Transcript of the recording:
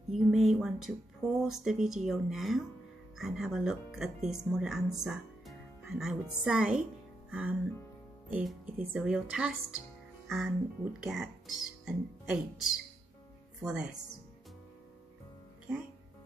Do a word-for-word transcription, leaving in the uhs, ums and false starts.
You may want to pause the video now and have a look at this model answer. And I would say um, if it is a real test, and would get an eight for this. Okay.